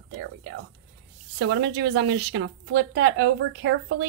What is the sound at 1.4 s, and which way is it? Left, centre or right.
A woman's voice, right.